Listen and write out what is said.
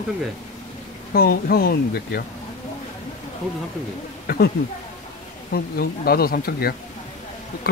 3,000개. 형은 몇 개야? 형도 3,000개. 형, 나도 3,000개야.